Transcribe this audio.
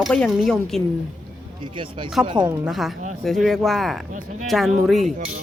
ก็ยังนิยมกิน ข้าวพองนะคะ หรือที่เรียกว่าจานมูรี